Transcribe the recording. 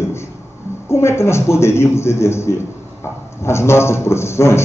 Como é que nós poderíamos exercer as nossas profissões?